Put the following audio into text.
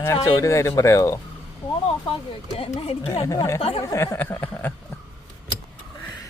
ഒരു കാര്യം പറയാവോ? ഫോൺ ഓഫാക്കി വെക്കുക. എന്നെ എനിക്ക് രണ്ട് വർത്താനം.